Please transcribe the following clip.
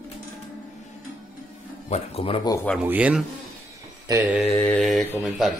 Bueno, como no puedo jugar muy bien, comentar.